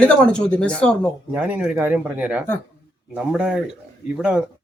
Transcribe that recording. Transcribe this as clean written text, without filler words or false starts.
ലളിതമാണ് ചോദ്യം, yes or no. ഞാനിനി ഒരു കാര്യം പറഞ്ഞുതരാം. നമ്മുടെ ഇവിടെ.